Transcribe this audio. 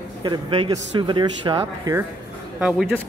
Got a Vegas souvenir shop here. We just